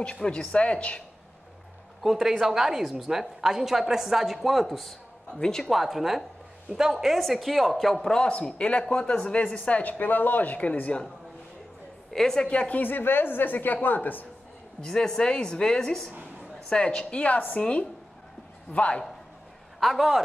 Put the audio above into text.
Múltiplo de 7 com 3 algarismos, né? A gente vai precisar de quantos? 24, né? Então, esse aqui, ó, que é o próximo, ele é quantas vezes 7? Pela lógica, Elisiano. Esse aqui é 15 vezes, esse aqui é quantas? 16 vezes 7. E assim vai. Agora,